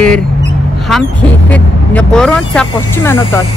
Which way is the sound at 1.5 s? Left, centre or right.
Centre.